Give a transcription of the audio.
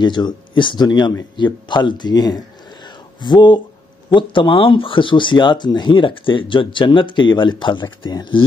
ये जो इस दुनिया में ये फल दिए हैं वो तमाम खसूसियात नहीं रखते जो जन्नत के ये वाले फल रखते हैं।